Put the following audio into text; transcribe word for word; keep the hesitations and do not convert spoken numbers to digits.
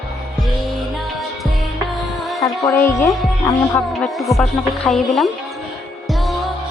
তারপরে এই যে আমি ভাবলাম একটু গোপাল সোনাকে খাইয়ে দিলাম।